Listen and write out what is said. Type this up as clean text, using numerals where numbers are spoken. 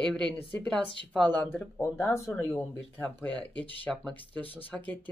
Evrenizi biraz şifalandırıp ondan sonra yoğun bir tempoya geçiş yapmak istiyorsunuz. Hak ettiğiniz.